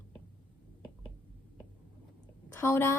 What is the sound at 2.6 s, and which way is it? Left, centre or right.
Speech, left.